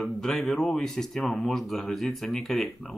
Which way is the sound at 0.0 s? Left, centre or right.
Centre.